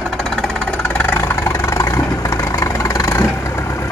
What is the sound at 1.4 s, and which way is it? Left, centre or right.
Vehicle, left.